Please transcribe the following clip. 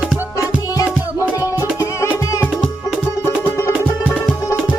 ধোকা দিয়া যৌবন নিলি কেড়ে।